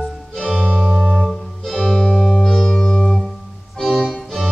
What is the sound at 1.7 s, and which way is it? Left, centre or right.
Music, centre.